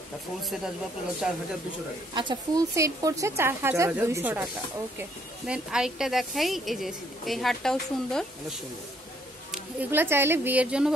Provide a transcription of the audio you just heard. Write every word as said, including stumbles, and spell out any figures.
Full set আসবে আপনার চার হাজার দুশো টাকা। আচ্ছা, ফুল সেট পড়ছে চার হাজার দুইশো টাকা। ওকে, দেন আরেকটা দেখাই, এই যে এই হারটাও সুন্দর, অনেক সুন্দর। এগুলা চাইলে বিয়ের জন্য।